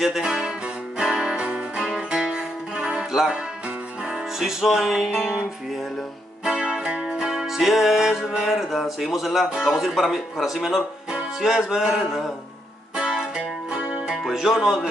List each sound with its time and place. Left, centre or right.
0.0 s music: centre
6.6 s music: centre
8.4 s speech: centre
11.1 s music: centre
11.5 s speech: centre
12.9 s music: centre